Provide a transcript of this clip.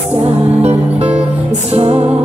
It's hard.